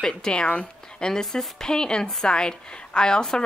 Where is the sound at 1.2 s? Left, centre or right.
Centre.